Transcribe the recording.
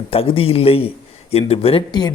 தகுதியில்லை என்று விரட்டி.